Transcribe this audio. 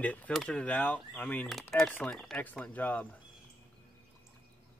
It filtered it out. I mean, excellent, excellent job.